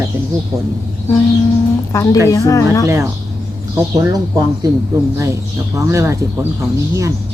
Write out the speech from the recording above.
เป็นผู้ขน อืมฝันดี ใกล้สิหมด ให้เนาะ แล้ว เขาขนลงกองจุ่มๆไว้เจ้าของเลยว่าสิขนเขาในเฮียน